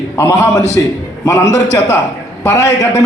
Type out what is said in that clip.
ఆ మహామనిషి మనందరి చేత పరాయి గడ్డ.